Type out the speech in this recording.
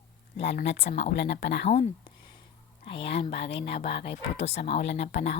Lalo na't sa maulan na panahon. Ayan, bagay na bagay po to sa maulan na panahon.